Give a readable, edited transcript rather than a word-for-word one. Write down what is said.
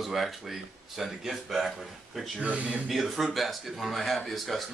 Who actually send a gift back, like a picture of me of the fruit basket, one of my happiest customers.